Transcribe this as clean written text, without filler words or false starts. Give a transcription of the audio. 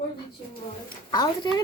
Altları.